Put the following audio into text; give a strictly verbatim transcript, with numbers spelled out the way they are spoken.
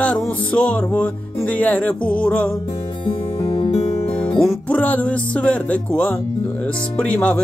Un sorbo de aire puro. Un prado es verde cuando es primavera.